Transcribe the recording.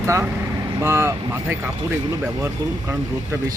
বা মাথায় কাপড় এগুলো ব্যবহার করুন, কারণ রোদটা বেশি।